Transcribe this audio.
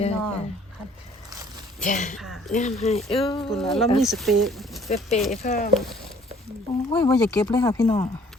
น้อง จ้ะงามให้เออ ปุ่นละเรามีสเปรย์ สเปรย์เพิ่ม โอ้ยว่าอย่าเก็บเลยค่ะพี่น้อง